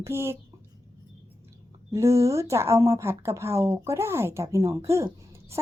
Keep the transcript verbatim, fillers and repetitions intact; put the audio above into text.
พริก หรือจะเอามาผัดกะเพราก็ได้จ้ะพี่น้องคือ